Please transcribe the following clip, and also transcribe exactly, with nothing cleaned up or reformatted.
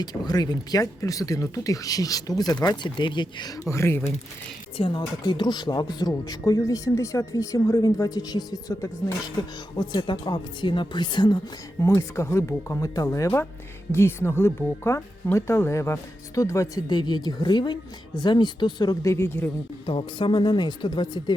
Гривень, п'ять плюс один. Ну, тут їх шість штук за двадцять дев'ять гривень. Ціна такий друшлак з ручкою вісімдесят вісім гривень, двадцять шість відсотків знижки. Оце так акції написано. Миска глибока металева, дійсно глибока металева. сто двадцять дев'ять гривень замість сто сорок дев'ять гривень. Так, саме на неї сто двадцять дев'ять.